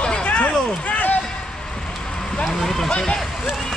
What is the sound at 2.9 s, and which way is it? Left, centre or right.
Speech, left.